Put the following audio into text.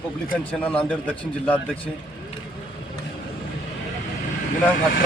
Republican सेना नांदेड दक्षिण जिल्हा अध्यक्ष. दिनांक 18.